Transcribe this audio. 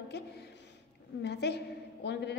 के यहाँ से ऑन करेगा।